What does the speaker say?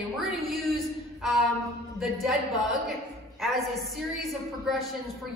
And we're going to use the Deadbug as a series of progressions for